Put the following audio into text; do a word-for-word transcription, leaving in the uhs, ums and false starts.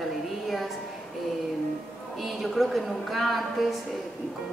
Galerías, eh, y yo creo que nunca antes, eh, como